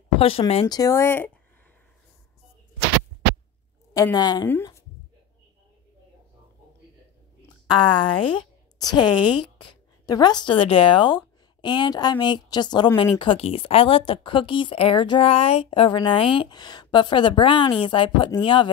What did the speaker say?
Push them into it. And then I take the rest of the dough and I make just little mini cookies. I let the cookies air dry overnight, but for the brownies I put in the oven.